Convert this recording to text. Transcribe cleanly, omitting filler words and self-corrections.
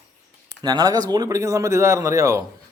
ഞങ്ങളൊക്കെ സ്കൂളിൽ പഠിക്കുന്ന സമയത്ത് ഇതായിരുന്നു, അറിയാവോ?